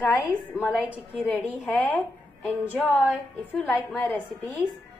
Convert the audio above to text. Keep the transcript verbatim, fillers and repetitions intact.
Guys, malai chikki ready है। Enjoy. If you like my recipes.